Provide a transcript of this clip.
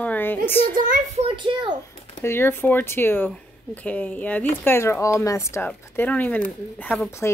All right. Because I'm 4 too. Because you're 4 too. Okay, yeah, these guys are all messed up. They don't even have a place.